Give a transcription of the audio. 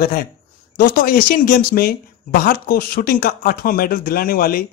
है। दोस्तों, Asian games में भारत को शूटिंग का 8वां मेडल दिलाने वाले।